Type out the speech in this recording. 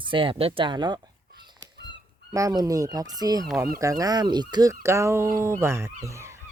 แซ่บเด้อจ้าเนาะ มามื้อนี้ผักชีหอมก็งามอีกคือเก่าบาดนี้